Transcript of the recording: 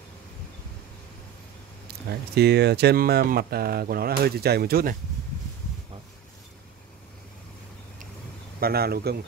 Đấy, thì trên mặt của nó là hơi chảy một chút này. Bạn nào cũng.